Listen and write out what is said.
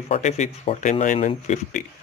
46, 49 and 50.